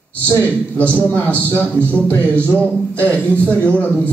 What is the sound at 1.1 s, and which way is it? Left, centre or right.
Speech, right.